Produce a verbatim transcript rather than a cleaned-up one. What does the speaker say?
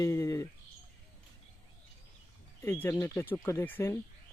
এই যে আপনি একটা চুক্কা দেখছেন।